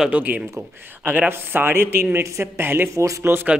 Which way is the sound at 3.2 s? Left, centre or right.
Right.